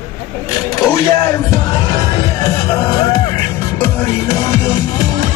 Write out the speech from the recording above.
Oh yeah, I'm fire. Burning on the.